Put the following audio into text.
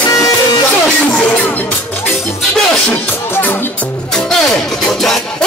Hey.